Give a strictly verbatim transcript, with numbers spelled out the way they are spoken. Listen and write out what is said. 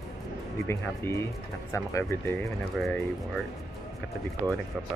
Living happy. Nakasama ko everyday whenever I work. Katabi ko, nagpapa.